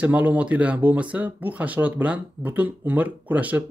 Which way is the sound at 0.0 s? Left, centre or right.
Right.